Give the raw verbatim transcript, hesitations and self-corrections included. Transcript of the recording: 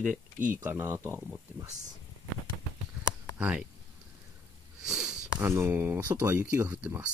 でいいかなとは思ってます。はい。あのー、外は雪が降ってます。